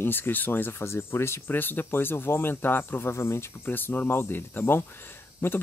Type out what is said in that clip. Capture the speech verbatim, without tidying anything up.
Inscrições a fazer por este preço, depois eu vou aumentar provavelmente para o preço normal dele, tá bom? Muito